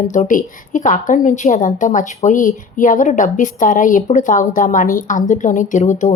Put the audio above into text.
తోటి ఇక అక్కడి నుంచి అదంతా మర్చిపోయి ఎవరు డబ్బిస్తారా, ఎప్పుడు తాగుదామా అని అందులోనే తిరుగుతూ.